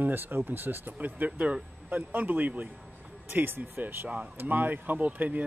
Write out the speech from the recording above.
In this open system. They're an unbelievably tasty fish. In my humble opinion.